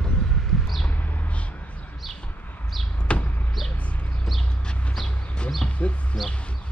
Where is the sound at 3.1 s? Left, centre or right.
Left.